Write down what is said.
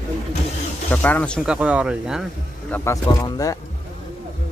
Choklarimiz shumka qo'yaverilgan. Zapas balonda.